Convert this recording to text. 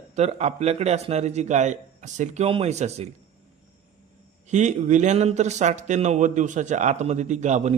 तर आपल्याकडे असणारी जी गाय असेल किंवा म्हैस असेल, ही विल्यानंतर 60 ते 90 दिवसाच्या आतमध्ये ती गाभण.